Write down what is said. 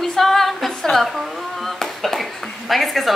Pisan kesel aku. Nangis kesel.